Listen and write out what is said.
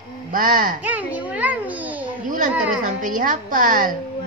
Ba. Jangan diulangi. Diulang terus sampai dihafal.